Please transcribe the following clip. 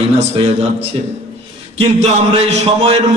Minus হয়ে যাচ্ছে। কিন্তু আমরা এই সময়ের।